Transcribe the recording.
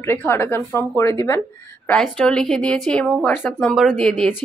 রেখে order confirm করে দিবেন। প্রাইসটাও লিখে দিয়েছি এবং হোয়াটসঅ্যাপ নাম্বারও দিয়ে দিয়েছি।